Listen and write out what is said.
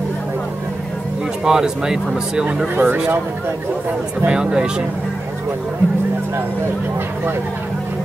Each pot is made from a cylinder first. That's the foundation.